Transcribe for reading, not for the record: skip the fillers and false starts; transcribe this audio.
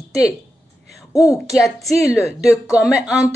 Ou qu'y a-t-il de commun entre